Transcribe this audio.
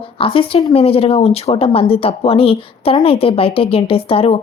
Assistant మేనేజర్గా ఉంచుకోవటం మంది తప్పు అని తననైతే బయటే గెంటేస్తారు.